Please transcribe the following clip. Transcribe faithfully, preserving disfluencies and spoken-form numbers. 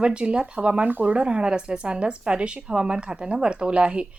जिल्ह्यात हवामान कोरडं राहणार असल्याचा अंदाज प्रादेशिक हवामान खात्यानं वर्तवला आहे.